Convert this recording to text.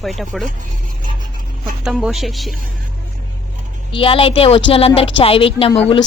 పోయేటప్పుడు మొత్తం పోసేసి. ఇవాళైతే వచ్చిన వాళ్ళందరికీ చాయ్ పెట్టిన మొగులు.